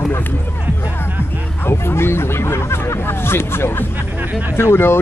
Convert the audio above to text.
Over me, leave it shit show. 2-0.